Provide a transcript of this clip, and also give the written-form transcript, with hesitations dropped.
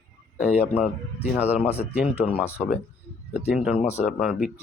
এই আপনার 3000 মাছে 3 টন মাছ হবে। তো 3 টন মাছের আপনার বিক্রি।